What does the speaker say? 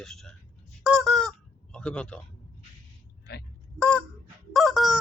Jeszcze. O, chyba to.